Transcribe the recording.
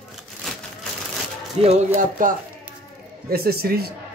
ये हो गया आपका एसेसरीज।